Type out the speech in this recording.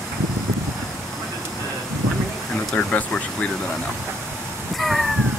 And the third best worship leader that I know.